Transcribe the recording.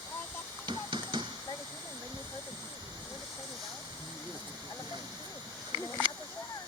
Like a human, when you hurt the teeth, you want to clean it out.